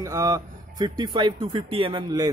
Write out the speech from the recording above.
55 250 mm lens.